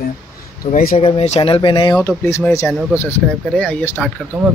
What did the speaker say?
तो गाइस अगर मेरे चैनल पे नए हो तो प्लीज़ मेरे चैनल को सब्सक्राइब करें। आइए स्टार्ट करता हूँ मैं।